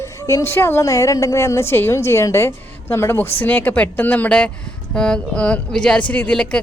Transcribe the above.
ഇൻഷാ അള്ളാ നേരം ഉണ്ടെങ്കിൽ അന്ന് ചെയ്യുകയും ചെയ്യണ്ട്. നമ്മുടെ മുഹ്സിനെയൊക്കെ പെട്ടെന്ന് നമ്മുടെ വിചാരിച്ച രീതിയിലൊക്കെ.